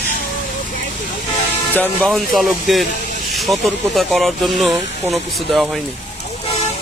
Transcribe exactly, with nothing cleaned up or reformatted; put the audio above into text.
যানবাহন চালকদের সতর্কতা করার জন্য কোনো কিছু দেওয়া হয়নি।